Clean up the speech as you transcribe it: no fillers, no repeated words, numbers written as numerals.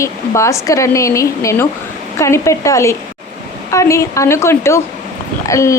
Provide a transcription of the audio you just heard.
భాస్కర్ అన్నయ్యని నేను కనిపెట్టాలి అని అనుకుంటూ.